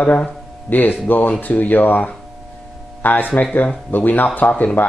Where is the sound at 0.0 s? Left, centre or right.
Left.